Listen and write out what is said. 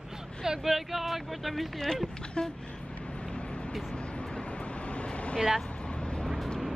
Nagulat ka, matamis yan. Okay, last.